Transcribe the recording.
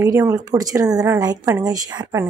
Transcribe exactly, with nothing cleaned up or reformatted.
Video உங்களுக்கு பிடிச்சிருந்ததுன்னா like பண்ணுங்கள், ஷேர் பண்ணுங்கள்.